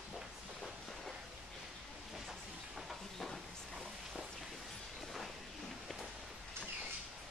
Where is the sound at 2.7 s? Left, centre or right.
Centre.